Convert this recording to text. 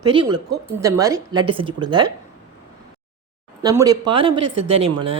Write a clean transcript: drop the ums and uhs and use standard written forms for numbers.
பெரியவங்களுக்கும் இந்த மாதிரி லட்டு செஞ்சு கொடுங்க. நம்முடைய பாரம்பரிய சிறுதானியமான.